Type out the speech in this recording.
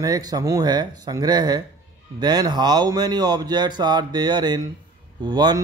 एक समूह है, संग्रह है। Then how many objects are there in one।